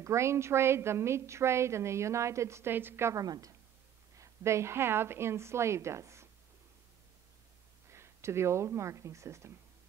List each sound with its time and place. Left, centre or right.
0.0 s a woman's voice: right
3.2 s a woman's voice: right
4.2 s a woman's voice: right
7.9 s speech: right